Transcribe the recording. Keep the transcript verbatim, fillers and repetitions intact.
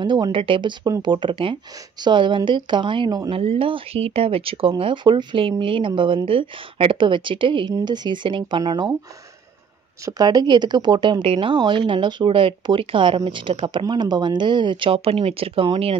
வந்து ஒன்றரை table spoon போட்டிருக்கேன். ஸோ அது வந்து காயணும், நல்லா ஹீட்டாக வச்சுக்கோங்க. ஃபுல் ஃப்ளேம்லேயே நம்ம வந்து அடுப்பை வச்சுட்டு இந்த சீசனிங் பண்ணணும். ஸோ கடுகு எதுக்கு போட்டேன் அப்படின்னா, ஆயில் நல்லா சூடாக பொரிக்க ஆரம்பிச்சிட்டதுக்கப்புறமா நம்ம வந்து சாப் பண்ணி வச்சுருக்க ஆனியனை.